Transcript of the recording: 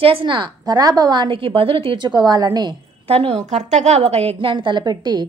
చేసిన పరాభవానికి బదులు తీర్చుకోవాలని తను కర్తగా ఒక యజ్ఞాన్ని తలపెట్టి.